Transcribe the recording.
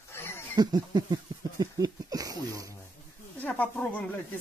Хуй его знает. Сейчас попробуем, блядь.